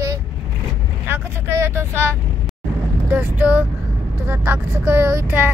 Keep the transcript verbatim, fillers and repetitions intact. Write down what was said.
तक सकदे हो तुस दोस्तों, तुस तक सकदे हो इत्थै।